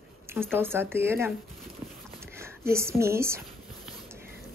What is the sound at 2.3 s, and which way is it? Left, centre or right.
Speech, centre.